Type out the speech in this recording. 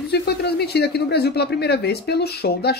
E foi transmitida aqui no Brasil pela primeira vez pelo Show da